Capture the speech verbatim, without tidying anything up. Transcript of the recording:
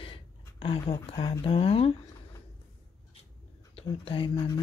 Awokado. Tutaj mamy.